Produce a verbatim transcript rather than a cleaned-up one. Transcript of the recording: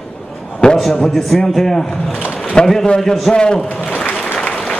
Ваши аплодисменты. Победу одержал.